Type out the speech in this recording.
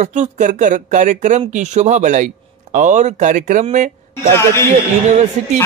प्रस्तुत कर कर कार्यक्रम की शोभा बढ़ाई और कार्यक्रम में काकतीय यूनिवर्सिटी।